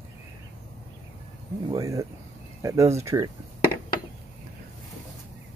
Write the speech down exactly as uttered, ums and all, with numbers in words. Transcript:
Anyway, that, that does the trick.